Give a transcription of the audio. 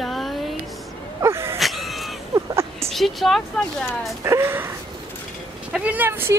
Guys. She talks like that. Have you never seen